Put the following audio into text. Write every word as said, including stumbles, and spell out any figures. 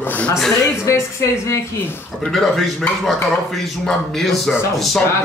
As três vezes que vocês vêm aqui. A primeira vez mesmo, a Carol fez uma mesa de salgado.